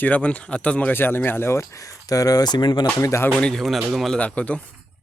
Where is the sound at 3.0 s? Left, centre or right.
Left.